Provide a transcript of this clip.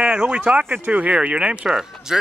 And who are we talking to here? Your name, sir?